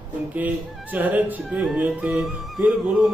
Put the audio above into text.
उनके चेहरे छिपे हुए थे। फिर गुरु।